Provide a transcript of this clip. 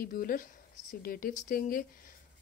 Sedatives देंगे।